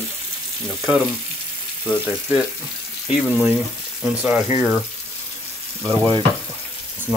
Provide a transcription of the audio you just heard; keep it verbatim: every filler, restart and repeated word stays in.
You know, cut them so that they fit evenly inside here. That way it's not.